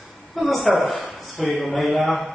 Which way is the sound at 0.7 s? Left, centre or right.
Left.